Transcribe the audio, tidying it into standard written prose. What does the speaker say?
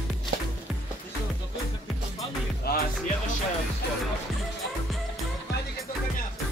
А следующая.